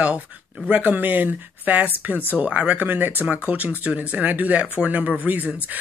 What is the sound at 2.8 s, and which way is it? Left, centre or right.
Speech, right.